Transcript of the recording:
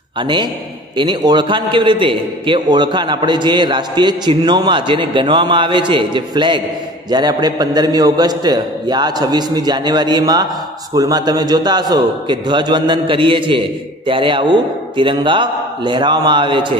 અને એની ઓળખાણ કેવી રીતે? કે ઓળખાણ આપણે જે રાષ્ટ્રીય ચિહ્નોમાં જેને ગણવામાં આવે છે, જે ફ્લેગ, જ્યારે આપણે 15મી ઓગસ્ટ યા 26મી જાન્યુઆરીમાં સ્કૂલમાં તમે જોતા હશો કે ધ્વજવંદન કરીએ છીએ ત્યારે આવું તિરંગા લહેરાવવામાં આવે છે.